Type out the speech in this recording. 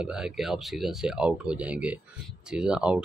है कि आप सीज़न से आउट हो जाएंगे। Season out.